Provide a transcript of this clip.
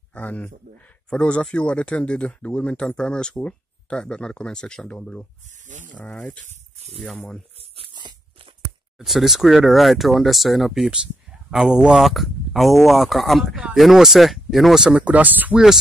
And for those of you who had attended the Wilmington Primary School, type that in the comment section down below. Alright, yeah, man. So the square the right round there, so you know, peeps. I will walk. You know, say, I could have swear.